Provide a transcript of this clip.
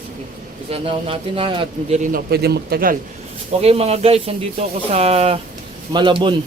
Umpisa na natin ha, at hindi rin ako pwede magtagal. Okay mga guys, nandito ako sa Malabon.